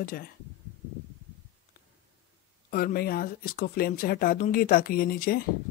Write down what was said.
जाए। और मैं यहाँ इसको फ्लेम से हटा दूंगी ताकि ये नीचे।